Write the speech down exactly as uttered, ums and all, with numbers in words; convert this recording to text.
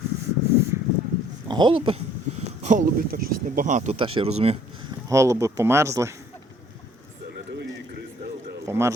Голуби? Голуби так щось небагато, теж я розумію. Голуби померзли. Померзли.